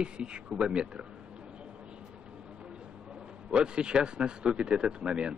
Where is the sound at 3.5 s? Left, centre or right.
Right.